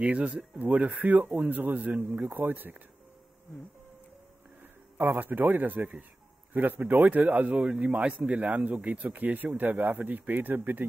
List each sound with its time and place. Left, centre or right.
0.0 s speech: right
4.9 s speech: right
8.9 s speech: right